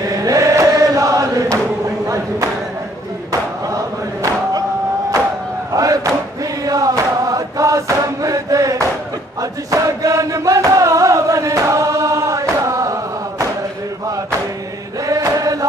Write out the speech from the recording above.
मेरे लाल नूं अज मेहंदी लावण आया। हाय फुफिया कासम दे अज शगन मनावण आया। परवा तेरे।